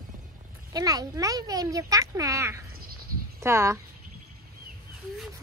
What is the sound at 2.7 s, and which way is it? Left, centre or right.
Cricket, right.